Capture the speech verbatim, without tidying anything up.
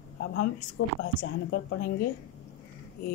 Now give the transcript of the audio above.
अब हम इसको पहचान कर पढ़ेंगे।